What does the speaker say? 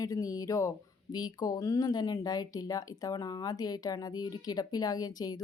ഒരു നീരോ വീക്കോ ഒന്നും തന്നെ ഉണ്ടായിട്ടില്ല. ഇത്തവണ ആദ്യമായിട്ടാണ് അത് ഈ ഒരു കിടപ്പിലാകുകയും ചെയ്തു.